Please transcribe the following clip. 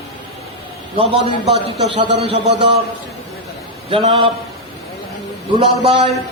নবনির্বাচিত সাধারণ সম্পাদক জনাব দুলাল ভাই।